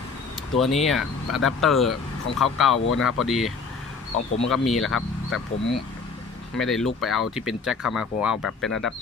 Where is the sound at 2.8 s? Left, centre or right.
Left.